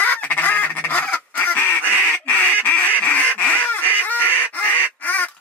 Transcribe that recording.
(no speech)